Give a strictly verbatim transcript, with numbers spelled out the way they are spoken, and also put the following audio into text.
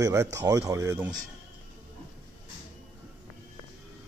可以来淘一淘这些东西。